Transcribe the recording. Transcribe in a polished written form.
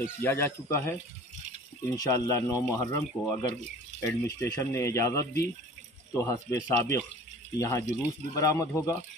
किया जा चुका है। इंशाअल्लाह 9 मुहर्रम को अगर एडमिनिस्ट्रेशन ने इजाज़त दी तो हस्ब साबिक़ यहाँ जुलूस भी बरामद होगा।